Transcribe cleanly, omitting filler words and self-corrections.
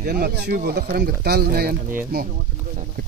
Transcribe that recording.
Ian matchu boldak karam gital na ian. Mo.